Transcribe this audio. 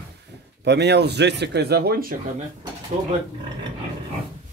Поменял с Джессикой загончиками, чтобы